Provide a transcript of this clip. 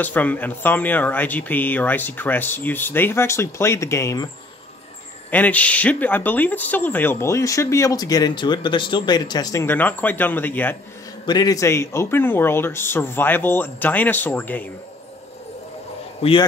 From Anathomnia or IGP or IC Crest, they have actually played the game, and it should be, I believe it's still available. You should be able to get into it, but they're still beta testing. They're not quite done with it yet, but it is a open world survival dinosaur game where you